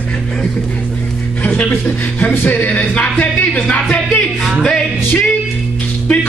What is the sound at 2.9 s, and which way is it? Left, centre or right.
Speech, left.